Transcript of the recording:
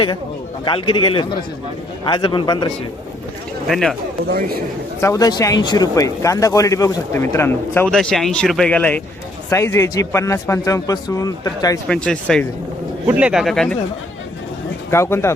का? काल किती गेले होते? आज पण 1500. धन्यवाद. 1480 रुपये. कांदा क्वालिटी बघू शकता मित्रांनो, 1480 रुपये गेला आहे. साईज याची 50-55 पासून तर 40-45 साईज आहे. कुठले काका कांदे? गाव कोणता?